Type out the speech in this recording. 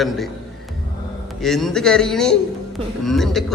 ഉണ്ട്. എന്ത് കരയണേ? നിന്റെ.